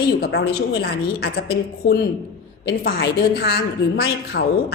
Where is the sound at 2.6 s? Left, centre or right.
Left.